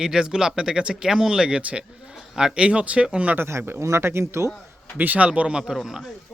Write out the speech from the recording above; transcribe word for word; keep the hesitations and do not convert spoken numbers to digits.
এই ড্রেসগুলো আপনাদের কাছে কেমন লেগেছে। আর এই হচ্ছে ওড়নাটা থাকবে, ওড়নাটা কিন্তু বিশাল বড় মাপের ওড়না।